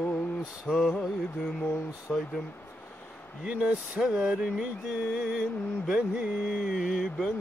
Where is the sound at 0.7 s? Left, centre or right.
Centre.